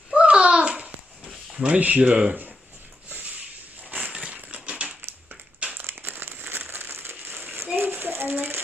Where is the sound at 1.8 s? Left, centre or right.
Right.